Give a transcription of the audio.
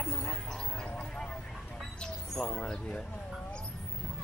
กล้องมาเลยพี่เอ้ย